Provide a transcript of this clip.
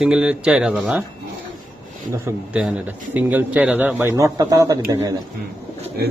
Single 4000 না? দর্শক দেখেন, এটা সিঙ্গেল 4000। ভাই, নটটা তাড়াতাড়ি দেখায় দেন।